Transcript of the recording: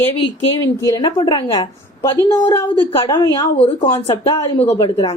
Gavin கீழே என்ன பண்றாங்க? 11வது கடமையா ஒரு கான்செப்டா அறிமுகப்படுத்துறாங்க.